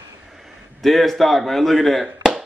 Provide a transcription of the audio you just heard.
Dead stock, man. Look at that.